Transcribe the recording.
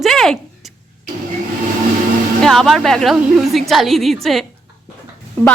Project. আবার background music চালিয়ে দিয়েছে।